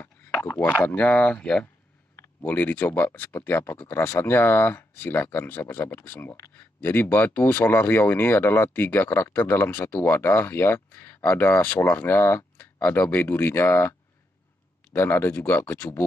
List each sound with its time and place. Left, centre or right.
0.0 s a sound: left
0.7 s speech: left
2.1 s speech: left
15.0 s speech: left